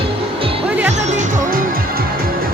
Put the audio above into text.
Pwede ata dito, oh.